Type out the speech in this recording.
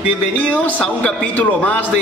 Bienvenidos a un capítulo más de